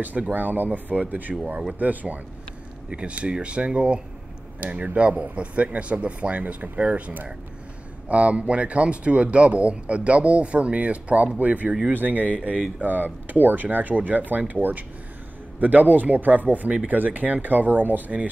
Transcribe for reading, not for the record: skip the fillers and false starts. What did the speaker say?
The ground on the foot that you are with this one. You can see your single and your double. The thickness of the flame is comparison there. When it comes to a double for me is probably if you're using a torch, an actual Jetflame torch, the double is more preferable for me because it can cover almost any